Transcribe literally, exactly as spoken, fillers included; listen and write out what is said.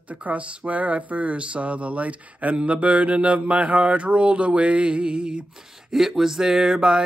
the cross where I first saw the light, and the burden of my heart rolled away. It was there by